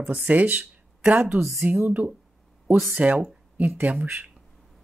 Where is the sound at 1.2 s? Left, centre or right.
Right.